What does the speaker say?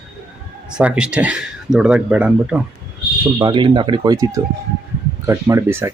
ಸಾಕಿಷ್ಟೇ, ದೊಡ್ಡದಾಗಿ ಬೇಡ ಅಂದ್ಬಿಟ್ಟು ಫುಲ್ ಬಾಗಿಲಿಂದ ಆ ಕಡೆಗೆ ಹೋಯ್ತಿತ್ತು, ಕಟ್ ಮಾಡಿ ಬಿಸಾಕಿ.